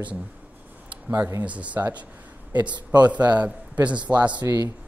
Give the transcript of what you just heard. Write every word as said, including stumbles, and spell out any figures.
And marketing is as such. It's both a business philosophy.